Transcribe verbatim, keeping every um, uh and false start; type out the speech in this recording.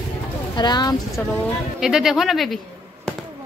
आराम से चलो। इधर देखो ना बेबी।